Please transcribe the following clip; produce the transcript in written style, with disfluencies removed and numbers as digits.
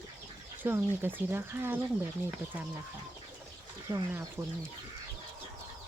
ช่วงนี้ก็สิราคาลงแบบนี้ประจำล่ะค่ะ ช่วงหน้าฝนนี่